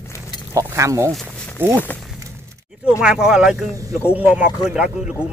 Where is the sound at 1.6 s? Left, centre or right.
Right.